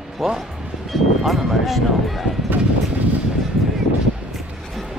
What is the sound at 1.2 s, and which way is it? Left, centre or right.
Speech, centre.